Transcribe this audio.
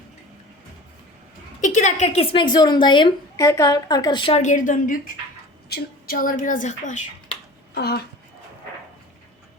2 dakika kesmek zorundayım. Evet arkadaşlar, geri döndük. Çağlar, biraz yaklaş. Aha.